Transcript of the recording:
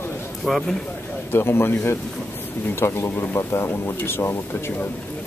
What happened? The home run you hit. You can talk a little bit about that one, what you saw, what pitch you hit.